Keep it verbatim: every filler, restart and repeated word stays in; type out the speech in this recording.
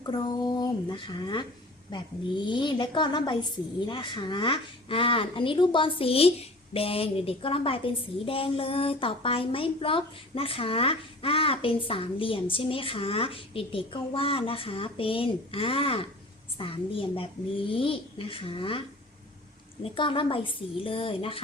กลมนะคะ แบบนี้แล้วก็ระบายสีนะคะอ่าอันนี้รูปบอลสีแดงเด็กๆก็ระบายเป็นสีแดงเลย ต่อไปไม้บล็อกนะคะอ่าเป็นสามเหลี่ยมใช่ไหมคะ เด็กๆก็วาดนะคะเป็นอ่าสามเหลี่ยมแบบนี้นะคะ แล้วก็ระบายสีเลยนะคะ